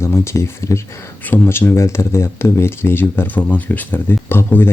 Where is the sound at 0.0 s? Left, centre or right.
Left.